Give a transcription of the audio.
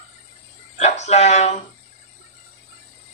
Relax lang.